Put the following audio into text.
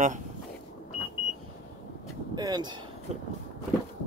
And